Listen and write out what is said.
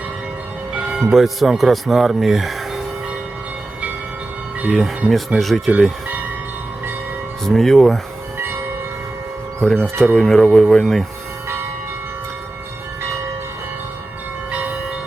Бойцам Красной Армии и местных жителей Змиева во время Второй мировой войны.